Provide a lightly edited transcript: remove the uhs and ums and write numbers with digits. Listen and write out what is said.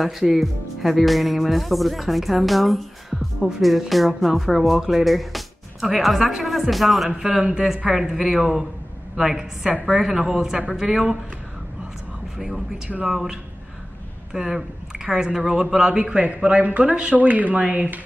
Actually heavy raining a minute ago, but it's kind of calmed down. Hopefully it'll clear up now for a walk later. Okay, I was actually gonna sit down and film this part of the video like separate, in a whole separate video. Also, hopefully it won't be too loud, the cars on the road, but I'll be quick. But I'm gonna show you my